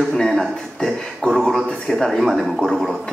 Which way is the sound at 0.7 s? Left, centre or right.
Centre.